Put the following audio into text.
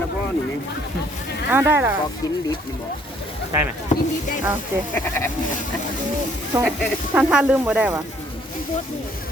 บ่นี่ เอาได้แล้ว บอกกินดิบนี่บ่ ได้ไหม เอาโอเค ทำท่าลืมบ่ได้วะ